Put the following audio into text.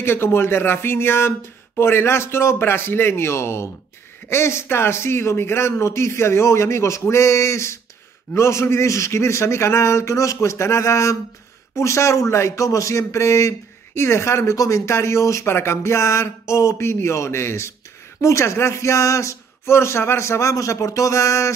Como el de Raphinha por el astro brasileño. Esta ha sido mi gran noticia de hoy, amigos culés. No os olvidéis suscribirse a mi canal, que no os cuesta nada, pulsar un like como siempre y dejarme comentarios para cambiar opiniones. Muchas gracias. Forza Barça, vamos a por todas.